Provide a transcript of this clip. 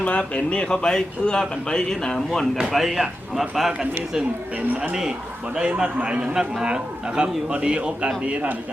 มาเป๋นนี่เข้าไป เอื้อกั๋นไปอี้นะ ม่วนกั๋นไปอะ มาปะกั๋นตี้ซึ่งเป๋นอันนี้ บ่ได้นัดหมายหยังนักหนานะครับ พอดีโอกาสดีท่านอาจ